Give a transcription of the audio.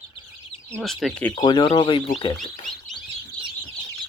Ось такий кольоровий букетик.